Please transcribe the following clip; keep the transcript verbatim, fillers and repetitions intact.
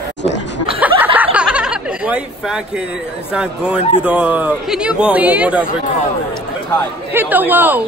A white fat kid is not going to the Can you whoa, please whatever call it. Hit the whoa.